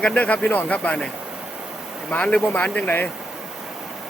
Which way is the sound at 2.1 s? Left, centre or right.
Left.